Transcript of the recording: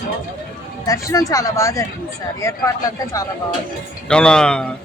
దర్శనం చాలా బాగా జరిగింది సార్. ఏర్పాట్లంతా చాలా బాగుంది. ఏమన్నా?